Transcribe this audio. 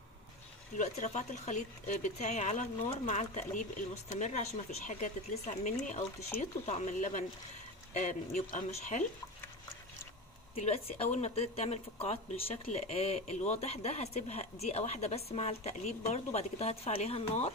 دلوقتي رفعت الخليط بتاعي على النار مع التقليب المستمر عشان ما فيش حاجة تتلسع مني أو تشيط وطعم اللبن يبقى مش حلو. دلوقتي أول ما ابتدت تعمل فقاعات بالشكل الواضح ده هسيبها دقيقة واحدة بس مع التقليب برضو، بعد كده هطفي عليها النار.